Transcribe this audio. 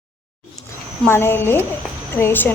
ಮನೆಯಲ್ಲಿ ರೇಷನ್.